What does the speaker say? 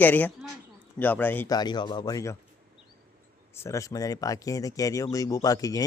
કેરી હે જો આપણે અહીં પાડી હોબા પર જો સરસ મજાની પાકી તો કેરીઓ બધી બહુ પાકી ગઈ.